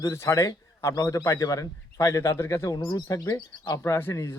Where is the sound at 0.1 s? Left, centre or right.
Left.